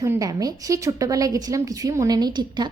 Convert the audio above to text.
ড্যামে। সেই ছোট্টবেলায় গেছিলাম, কিছুই মনে নেই ঠিকঠাক।